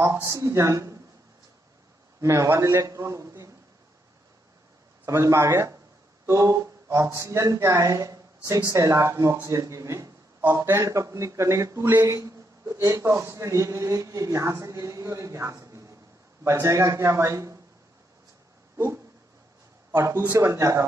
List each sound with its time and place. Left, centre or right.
0.0 s a man's voice: right
2.2 s a man's voice: right
5.0 s a man's voice: right
12.0 s a man's voice: right
20.0 s a man's voice: right